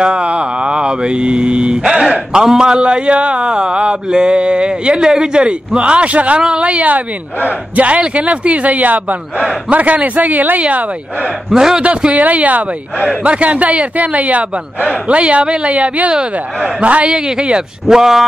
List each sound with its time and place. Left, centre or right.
0.0 s a man's voice: right
11.5 s speech: centre
11.8 s a man's voice: right
16.1 s speech: right
16.8 s a man's voice: right
17.1 s speech: right